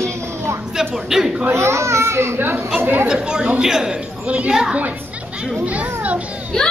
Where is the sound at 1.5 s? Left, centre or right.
Right.